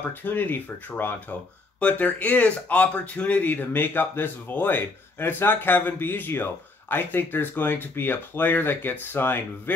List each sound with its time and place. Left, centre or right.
0.1 s speech: left